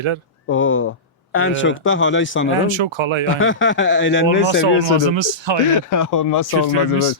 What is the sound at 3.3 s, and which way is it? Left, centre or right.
Speech, left.